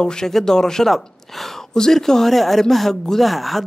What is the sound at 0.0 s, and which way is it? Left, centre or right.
A woman's voice, centre.